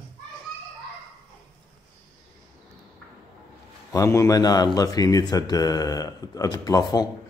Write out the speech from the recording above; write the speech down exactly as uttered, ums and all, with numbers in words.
المهم أنا الله فينيت هاد هاد ال plafond.